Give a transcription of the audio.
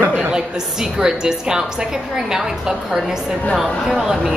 Get like the secret discount, because I kept hearing Maui Club Card and I said, no, you gotta let me